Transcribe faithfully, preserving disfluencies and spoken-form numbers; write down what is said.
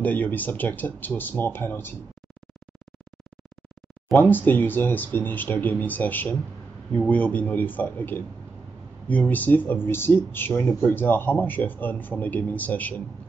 That you'll be subjected to a small penalty. Once the user has finished their gaming session, you will be notified again. You will receive a receipt showing the breakdown of how much you have earned from the gaming session.